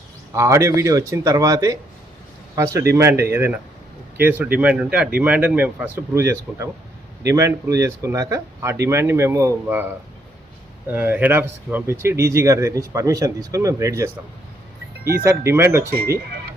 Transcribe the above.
ఆ audio video వచ్చిన తర్వాతే ఫస్ట్ డిమాండ్, ఏదైనా కేసు డిమాండ్ ఉంటే ఆ డిమాండ్ని మేము ఫస్ట్ ప్రూవ్ చేసుకుంటాము. డిమాండ్ ప్రూవ్ చేసుకున్నాక ఆ డిమాండ్ని మేము హెడ్ ఆఫీస్కి పంపించి డీజీ గారి దగ్గర నుంచి పర్మిషన్ తీసుకొని మేము రైడ్ చేస్తాం. ఈసారి డిమాండ్ వచ్చింది.